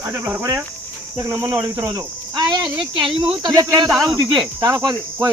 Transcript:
આજે હરખો રે, એક નંબરનો અડવિતરો છો. આ યાર, એક કેરીમાં હું તમે એક કેમ તારા હું કે તારા કોઈ.